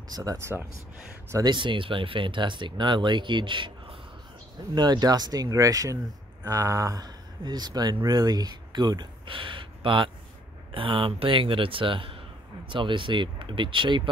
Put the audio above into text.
So that sucks. So this thing's been fantastic. No leakage, no dust ingression. It's been really good. But being that it's obviously a bit cheaper.